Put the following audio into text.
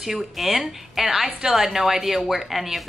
two in, and I still had no idea where any of